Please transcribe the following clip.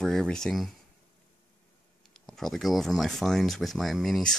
Everything. I'll probably go over my finds with my mini.